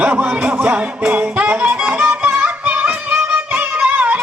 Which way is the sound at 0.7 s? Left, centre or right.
Right.